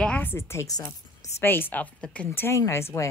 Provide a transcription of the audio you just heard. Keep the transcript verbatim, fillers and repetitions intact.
Gas, it takes up space of the container as well.